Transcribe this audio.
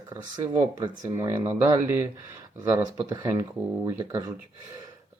Красиво, працюємо надалі. Зараз потихеньку, як кажуть,